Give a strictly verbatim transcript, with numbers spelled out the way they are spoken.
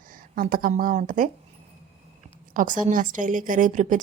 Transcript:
అంత కమ్మగా ఉంటుంది. ఒకసారి నా style curry prepare.